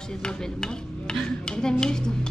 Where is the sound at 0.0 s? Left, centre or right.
Centre.